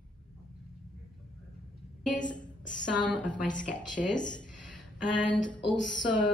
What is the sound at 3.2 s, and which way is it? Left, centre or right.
Speech, left.